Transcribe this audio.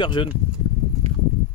Jeune.